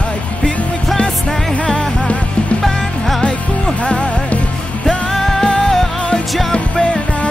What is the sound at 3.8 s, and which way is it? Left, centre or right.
Music, left.